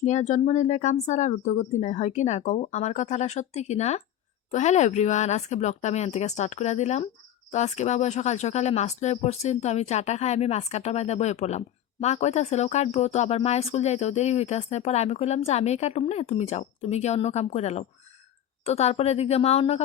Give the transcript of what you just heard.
নিয়ে জন্ম নিলে কাম ছাড়া আর উদ্যোগতি নাই, হয় কি না কও? আমার কথাটা সত্যি কি না? তো হ্যালো এভরিওয়ান, আজকে ব্লগটা আমি এখান থেকে স্টার্ট করে দিলাম। তো আজকে বাবা সকাল সকালে মাছ লয়ে পড়ছেন, তো আমি চাটা খাই আমি মাছ কাটার মধ্যে বয়ে পড়লাম। মা কইতাছিল কাটবো, তো আবার মা স্কুল যাইতেও দেরি হইতাছে। পরে আমি কইলাম যে আমি কাটুম না, তুমি যাও, তুমি গিয়ে অন্য কাম করে লাও। তো তারপরে এদিক দিয়ে মা অন্য কাম।